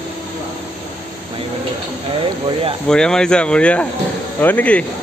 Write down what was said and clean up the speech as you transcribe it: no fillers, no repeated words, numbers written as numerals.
এই বঢ়িয়া। বঢ়িয়া মাৰিছা, বঢ়িয়া। হয় নেকি?